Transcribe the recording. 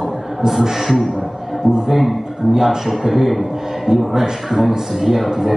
A sua chuva, o vento que me archa o cabelo e o resto que venha se vier ou tiver.